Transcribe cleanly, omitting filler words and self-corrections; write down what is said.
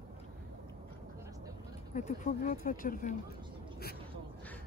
Ето какво било това червено?